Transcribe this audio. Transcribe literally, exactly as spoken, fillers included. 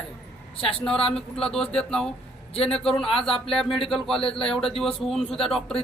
शासनावर आम्ही कुठला दोष देत नाही, जेणेकरून आज आपल्या मेडिकल कॉलेजला एवढे दिवस होऊन सुद्धा डॉक्टर.